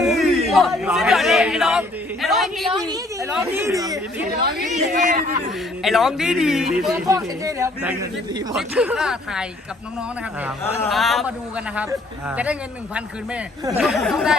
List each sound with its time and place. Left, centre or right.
0.0 s a sound: centre
2.2 s a man's voice: centre
2.8 s a woman's voice: centre
4.6 s speech: right
5.8 s a man's voice: centre
10.6 s a man's voice: centre
12.4 s a man's voice: centre